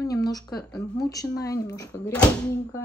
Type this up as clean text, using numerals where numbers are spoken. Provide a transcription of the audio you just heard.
Немножко мученная, немножко грязненькая.